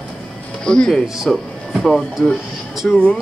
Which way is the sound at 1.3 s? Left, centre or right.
Centre.